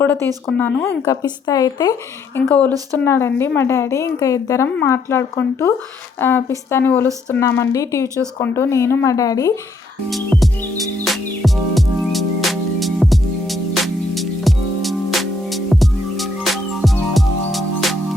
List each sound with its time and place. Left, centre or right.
0.0 s a woman's voice: centre
10.1 s music: centre